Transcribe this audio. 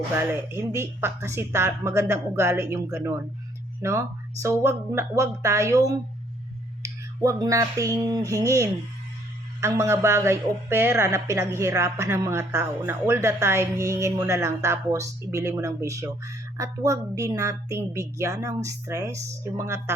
Ugali. Hindi pa kasi magandang ugali yung ganon, no? So wag nating hingin ang mga bagay o pera na pinaghirapan ng mga tao na all the time hihingin mo na lang tapos ibili mo ng bisyo. At wag din nating bigyan ng stress yung mga tao.